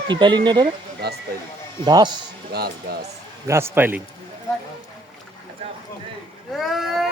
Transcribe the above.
কি পাইলিং না এটা? গাছ পাইলি। গাছ। গাছ গাছ। গাছ পাইলিং।